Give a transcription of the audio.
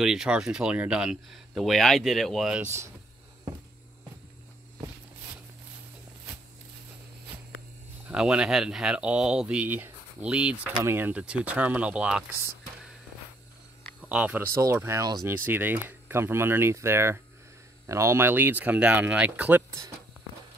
Go to your charge controller and you're done. The way I did it was I went ahead and had all the leads coming into two terminal blocks off of the solar panels, and you see they come from underneath there, and all my leads come down, and I clipped